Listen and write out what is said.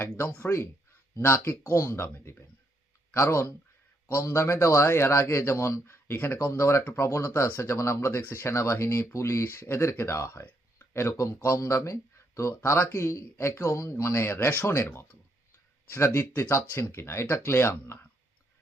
একদম ফ্রি নাকি কম দামে দিবেন? কারণ কম দামে দেওয়া, এর আগে যেমন এখানে কম দেওয়ার একটা প্রবণতা আছে, যেমন আমরা দেখছি সেনাবাহিনী, পুলিশ এদেরকে দেওয়া হয় এরকম কম দামে। তো তারা কি একদম মানে রেশনের মতো সেটা দিতে চাচ্ছেন কিনা, এটা ক্লিয়ার না।